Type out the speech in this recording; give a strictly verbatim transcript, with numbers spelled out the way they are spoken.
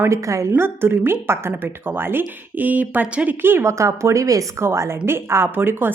మామిడికాయలను తురిమి పక్కన పెట్టుకోవాలి. ఈ పచ్చడికి ఒక పొడి వేసుకోవాలండి. ఆ పొడి కోసం.